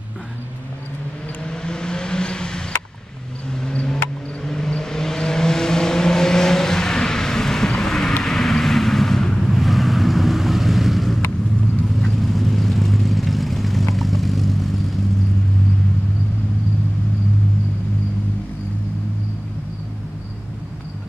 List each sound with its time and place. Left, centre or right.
1.4 s vehicle: centre
3.5 s a sound: centre
4.5 s vehicle: centre